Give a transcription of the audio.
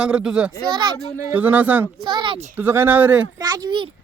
सांग रे तुझं. स्वराज. तुझं नाव सांग. स्वराज. तुझं काय नाव आहे रे? राजवीर.